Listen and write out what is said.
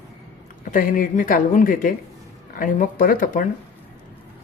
आता हे नीट मी कालवून घेते आणि मग परत आपण.